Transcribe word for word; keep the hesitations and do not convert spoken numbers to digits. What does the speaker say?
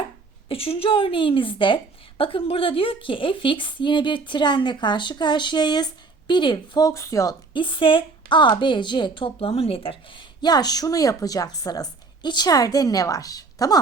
Üçüncü örneğimizde bakın burada diyor ki F X yine bir trenle karşı karşıyayız. Biri fonksiyon ise A B C toplamı nedir? Ya şunu yapacaksınız. İçeride ne var? Tamam.